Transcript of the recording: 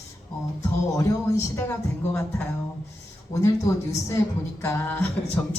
더 어려운 시대가 된 것 같아요. 오늘도 뉴스에 보니까 정치.